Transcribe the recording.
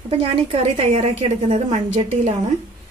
അപ്പോൾ ഞാൻ ഈ കറി തയ്യാറാക്കി എടുക്കുന്നത് മൺചട്ടിയിലാണ്.